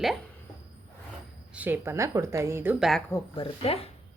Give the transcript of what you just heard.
ಶೇಪನ್ನು ಕೊಡ್ತಾಯಿದ್ದೀನಿ. ಇದು back hook ಬರುತ್ತೆ.